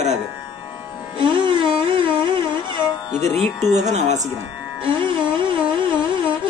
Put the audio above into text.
வராது. இது ரீ 2 தான் நான் வாசிக்கிறேன்.